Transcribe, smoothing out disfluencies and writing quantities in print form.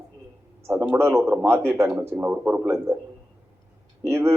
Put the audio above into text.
சத்தம் போட்டு அதில் ஒருத்தரை மாத்திட்டாங்கன்னு வச்சுங்களேன் ஒரு பொறுப்புல இருந்து. இது.